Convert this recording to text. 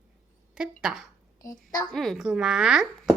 됐다. 됐다. 응, 그만.